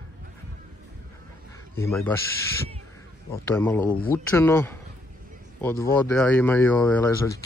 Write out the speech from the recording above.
Ima i baš, to je malo uvučeno od vode, a ima i ove ležaljke.